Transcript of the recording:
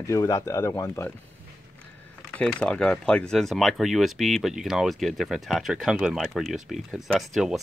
Do without the other one, but okay, so I'll go ahead and plug this in. It's a micro USB, but you can always get a different attacher. It comes with a micro USB because that's still what